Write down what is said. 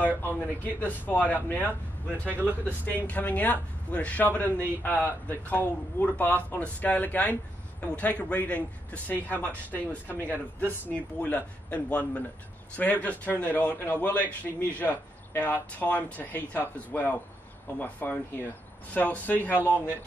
So I'm going to get this fired up now. We're going to take a look at the steam coming out. We're going to shove it in the cold water bath on a scale again, and we'll take a reading to see how much steam is coming out of this new boiler in 1 minute. So we have just turned that on, and I will actually measure our time to heat up as well on my phone here. So I'll see how long that